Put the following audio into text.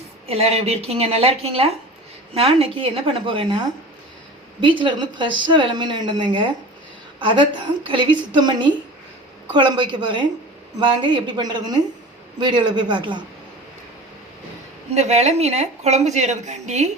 எல்லோரும் எப்படி இருக்கீங்க? நல்லா இருக்கீங்களா? நான் இன்னைக்கு என்ன பண்ண போகிறேன்னா, பீச்சில் இருந்து ஃப்ரெஷ்ஷாக வெலை மீன் வாங்கிட்டு வந்தேங்க. அதை தான் கழுவி சுத்தம் பண்ணி குழம்பு வைக்க போகிறேன். வாங்க எப்படி பண்ணுறதுன்னு வீடியோவில் போய் பார்க்கலாம். இந்த வெலை மீனை குழம்பு செய்கிறதுக்காண்டி.